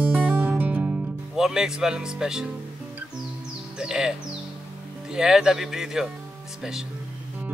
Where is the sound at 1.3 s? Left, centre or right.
Centre.